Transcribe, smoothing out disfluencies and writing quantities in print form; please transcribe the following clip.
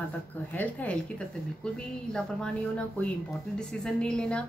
तक हेल्थ है, हेल्थ की तरफ बिल्कुल भी लापरवाह नहीं होना, कोई इंपॉर्टेंट डिसीजन नहीं लेना।